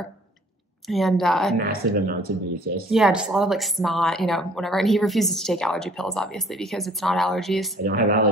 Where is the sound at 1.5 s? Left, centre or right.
Right.